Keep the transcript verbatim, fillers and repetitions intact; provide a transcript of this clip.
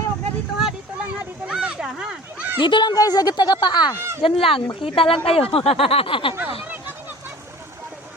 Huwag na dito ha, dito lang ha, dito lang banda ha. Dito lang kayo sa taga paa. Diyan lang, makita lang kayo.